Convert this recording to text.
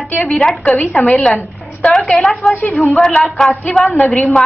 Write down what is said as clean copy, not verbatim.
भारतीय विराट कवी संमेलन. स्थळ कैलासवासी झुंबरलाल कासलीवाल नगरी.